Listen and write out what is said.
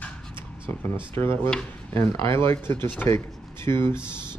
Something to stir that with. And I like to just take two